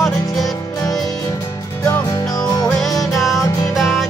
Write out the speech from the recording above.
On a jet plane, don't know when I'll be back.